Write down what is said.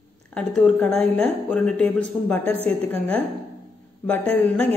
அடுத்து ஒரு கடாயில் ஒரு 2 table spoon butter சேர்த்துக்கோங்க. பட்டர் இல்லைன்னா